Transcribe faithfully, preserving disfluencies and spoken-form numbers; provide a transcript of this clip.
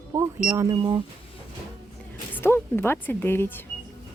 Поглянемо. сто двадцять дев'ять.